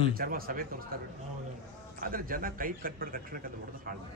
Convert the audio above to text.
ಚರ್ಮ ಸಭೆ ತೋರಿಸ್ತಾರೆ. ಆದ್ರೆ ಜನ ಕೈ ಕಟ್ಬಿಟ್ಟು ರಕ್ಷಣೆ ಹೊಡೆದು ಹಾಳು.